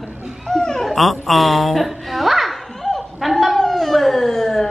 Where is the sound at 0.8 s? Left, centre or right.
Centre.